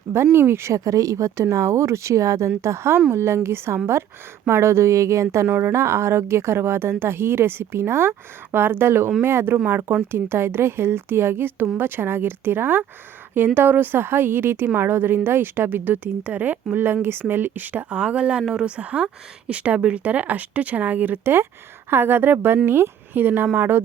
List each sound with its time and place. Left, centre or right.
0.3 s speech: right
2.6 s speech: right
5.5 s speech: right
8.5 s speech: right
16.7 s speech: right
17.9 s speech: right
18.8 s speech: right